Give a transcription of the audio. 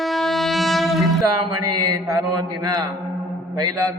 ಚಿಂತಾಮಣಿ ತಾಲೂಕಿನ ಕೈಲಾಸ.